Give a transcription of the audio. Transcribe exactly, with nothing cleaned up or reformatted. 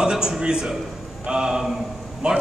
Mother Teresa, um, Martin.